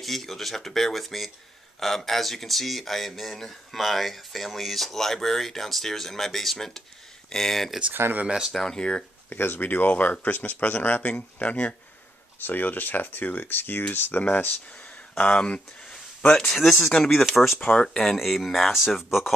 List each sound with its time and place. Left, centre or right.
0.0 s speech: centre
8.6 s speech: left
9.4 s speech: left
12.4 s speech: left
14.2 s speech: left
16.5 s speech: centre
18.1 s speech: centre